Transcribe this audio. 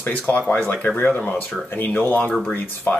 Space clockwise like every other monster, and he no longer breathes fire.